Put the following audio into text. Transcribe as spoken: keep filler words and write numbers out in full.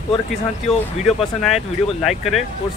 और किसान साथियों, वीडियो पसंद आए तो वीडियो को लाइक करें और।